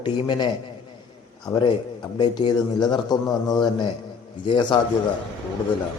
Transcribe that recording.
ടീമിനെ അവരെ അപ്ഡേറ്റ് ചെയ്ത് നിലനിർത്തുന്നു എന്നത് തന്നെ വിജയസാധ്യത കൂടുതലാണ്.